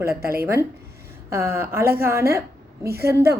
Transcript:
தலைவன், அழகான மிகுந்த.